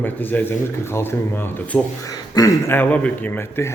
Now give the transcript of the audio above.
Hörmətli izləyicilərimiz, 46 min manatdır. Çox əla bir qiymətdir.